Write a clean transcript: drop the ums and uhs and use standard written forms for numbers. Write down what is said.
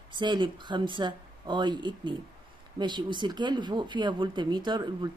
سالب 5 I 2. ماشي. والسلكية اللي فوق فيها فولتميتر.